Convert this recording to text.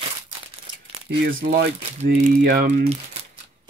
He is like the